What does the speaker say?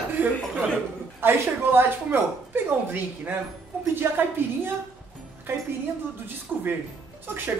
Aí chegou lá, tipo, meu, pegar um drink, né? Vamos pedir a caipirinha do Disco Verde. Só que chegou